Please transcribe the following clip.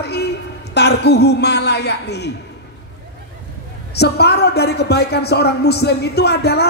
Tarkuhu ma la ya'nihi. Separuh dari kebaikan seorang muslim itu adalah